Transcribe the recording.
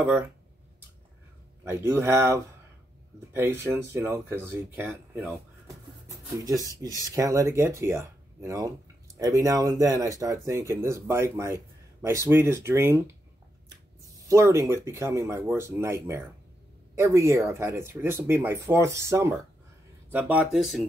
I do have the patience, you know, because you can't, you know, you just can't let it get to you, you know. Every now and then I start thinking this bike, my sweetest dream, flirting with becoming my worst nightmare. Every year I've had it through. This will be my fourth summer. I bought this in